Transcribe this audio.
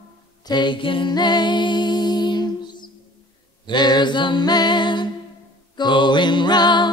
taking names. There's a man going round.